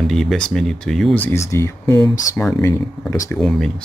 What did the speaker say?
And the best menu to use is the home smart menu, or just the home menu.